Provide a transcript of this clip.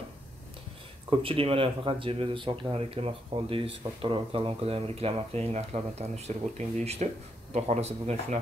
Ko'pchilik mana faqat JBL soklarni reklama qilib qoldingiz, kattaroq kolonkalar ham reklama qiling, narxlar bilan tanishtirib o'ting deyishdi. Xudo xohlasa bugun shu.